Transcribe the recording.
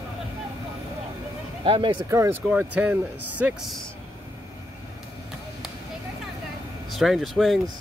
That makes the current score 10-6. Stranger swings.